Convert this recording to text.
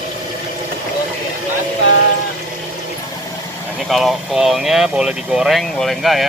Oke, makasih Pak. Nah, ini kalau kolnya boleh digoreng, boleh enggak ya.